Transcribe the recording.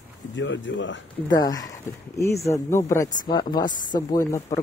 И делать дела. Да, и заодно брать вас с собой на прогулку.